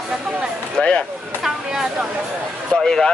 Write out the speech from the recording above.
ไหนอ่ะ เจาะอีกเหรอ?